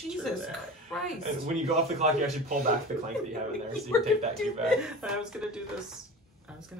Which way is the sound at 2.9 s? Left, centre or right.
Right.